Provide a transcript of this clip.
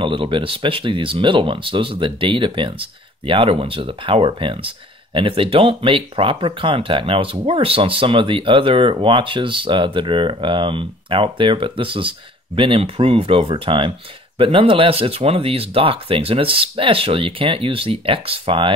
A little bit, especially these middle ones. Those are the data pins. The outer ones are the power pins. And if they don't make proper contact, now it's worse on some of the other watches that are out there, but this has been improved over time. But nonetheless, it's one of these dock things, and it's special. You can't use the X5.